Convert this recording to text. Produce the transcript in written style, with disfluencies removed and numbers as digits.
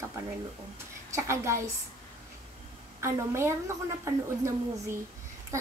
Ka pa ng loob. Tsaka guys, ano, mayroon ako napanood na movie.